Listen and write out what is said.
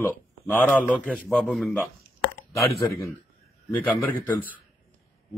నారా లోకేష్ బాబు మీద దాడి జరిగింది, మీకు అందరికీ తెలుసు.